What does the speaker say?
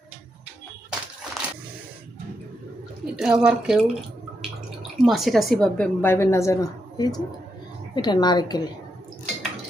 এটা আবার কেউ মাছি টাছি ভাববেন না যেন। এই যে এটা নারকেল।